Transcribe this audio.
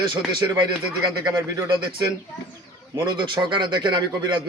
দেশ ও দেশের বাইরে যে যেখান থেকে আমার ভিডিওটা দেখছেন মনোযোগ সহকারে দেখেন। আমি কবিরাজ।